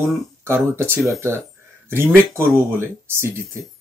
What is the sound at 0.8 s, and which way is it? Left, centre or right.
Speech, right.